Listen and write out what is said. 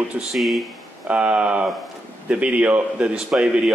To see the video, the display video.